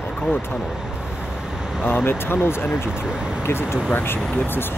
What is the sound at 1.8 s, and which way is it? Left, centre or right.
Speech, left.